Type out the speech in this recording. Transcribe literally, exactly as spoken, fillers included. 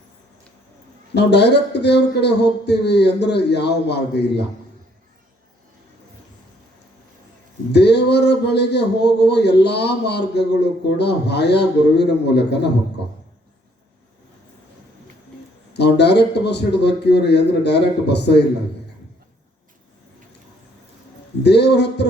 ನಾವು ಡೈರೆಕ್ಟ್ ದೇವ್ರ ಕಡೆ ಹೋಗ್ತೀವಿ ಅಂದ್ರೆ ಯಾವ ಮಾರ್ಗ ಇಲ್ಲ. ದೇವರ ಬಳಿಗೆ ಹೋಗುವ ಎಲ್ಲ ಮಾರ್ಗಗಳು ಕೂಡ ವಾಯ ಗುರುವಿನ ಮೂಲಕನ ಹೊಕ್ಕವು. ನಾವು ಡೈರೆಕ್ಟ್ ಬಸ್ ಹಿಡಿದು ಹೋಗ್ತೀವ್ರಿ ಅಂದ್ರೆ ಡೈರೆಕ್ಟ್ ಬಸ್ಸೇ ಇಲ್ಲ ಅಲ್ಲಿ. ದೇವ್ರ ಹತ್ರ.